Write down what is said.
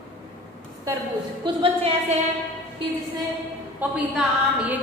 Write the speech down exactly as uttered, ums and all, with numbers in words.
तरबूज। कुछ बच्चे ऐसे हैं कि जिसने पपीता, आम ये।